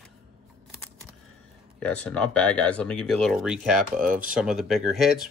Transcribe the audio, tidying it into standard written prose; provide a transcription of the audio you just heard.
Yeah, so not bad, guys. Let me give you a little recap of some of the bigger hits.